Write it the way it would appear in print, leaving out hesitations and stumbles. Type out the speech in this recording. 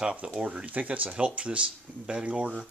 Top of the order. Do you think that's a help for this batting order?